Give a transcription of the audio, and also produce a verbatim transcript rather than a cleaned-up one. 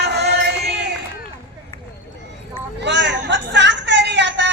होईल. बर, मग सांग तरी आता.